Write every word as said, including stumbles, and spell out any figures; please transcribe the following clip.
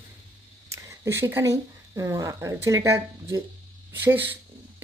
তো সেখানেই ছেলেটা যে শেষ।